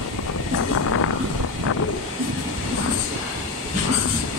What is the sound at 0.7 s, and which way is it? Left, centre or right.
Vehicle, left.